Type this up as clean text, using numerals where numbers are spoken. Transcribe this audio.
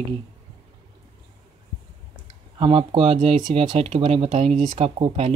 हम आपको आज इसी वेबसाइट के बारे में बताएंगे जिसका आपको पहले।